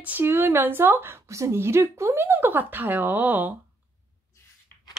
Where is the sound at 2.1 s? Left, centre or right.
Right.